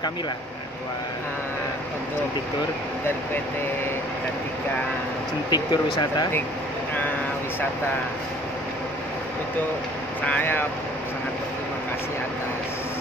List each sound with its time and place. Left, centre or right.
5.5 s speech: left
10.2 s speech: left